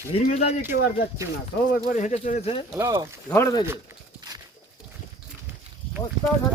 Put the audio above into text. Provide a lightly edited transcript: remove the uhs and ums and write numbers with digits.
ধীর মেজাজে কেউ আর যাচ্ছে না, সব একবারে হেঁটে চলেছে। হ্যালো। ঘর বেগে।